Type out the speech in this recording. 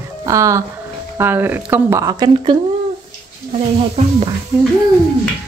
Con bọ cánh cứng. Ở đây hay có con bọ.